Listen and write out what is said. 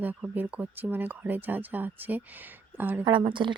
দেখো বের করছি, মানে ঘরে যা যা আছে। আর আমার ছেলেটা।